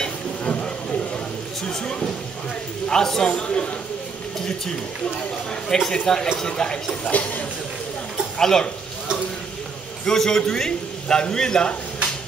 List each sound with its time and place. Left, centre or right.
0.4 s a sound: left; by 2.1 s centre
2.9 s a man's voice: centre
3.3 s speech: left
5.0 s a man's voice: centre
7.1 s speech: left
8.4 s a man's voice: centre
10.0 s a man's voice: centre